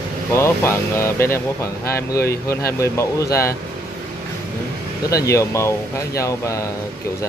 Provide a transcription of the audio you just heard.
Có khoảng bên em có khoảng 20, hơn 20 mẫu da. Rất là nhiều màu khác nhau và kiểu dáng.